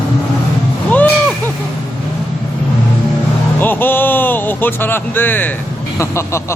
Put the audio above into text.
오! 오호, 오호, 잘하는데.